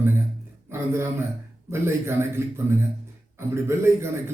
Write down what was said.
பண்ணுங்கள். மறந்துடாமல் பெல் ஐக்கானை கிளிக் பண்ணுங்கள். அப்படி பெல் ஐக்கானை